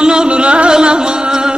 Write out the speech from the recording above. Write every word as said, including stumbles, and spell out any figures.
Olur ağlama.